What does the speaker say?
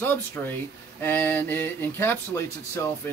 Substrate, and it encapsulates itself.